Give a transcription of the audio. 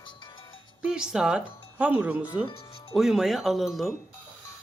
1 saat hamurumuzu uyumaya alalım.